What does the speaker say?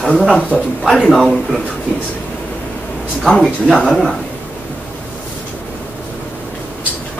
다른 사람보다 좀 빨리 나오는 그런 특징이 있어요. 감옥에 전혀 안 가는 건 아니에요.